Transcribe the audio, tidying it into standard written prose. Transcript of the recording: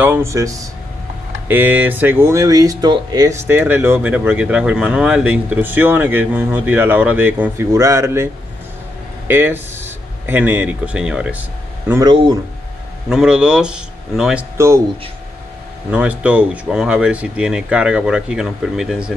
Entonces, según he visto este reloj, mira, por aquí trajo el manual de instrucciones, que es muy útil a la hora de configurarle. Es genérico, señores. Número 1. Número 2, no es touch. No es touch. Vamos a ver si tiene carga por aquí que nos permite encender.